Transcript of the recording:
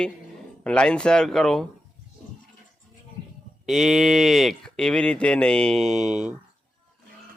લાઈનસર કરો. એક, એવી રીતે નહીં.